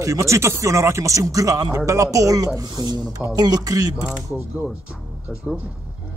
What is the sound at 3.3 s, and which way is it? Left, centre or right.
Speech, right.